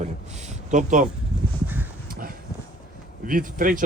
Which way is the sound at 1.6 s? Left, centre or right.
Centre.